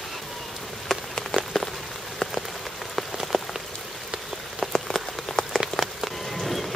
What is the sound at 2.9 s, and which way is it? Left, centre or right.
Rain on surface, centre.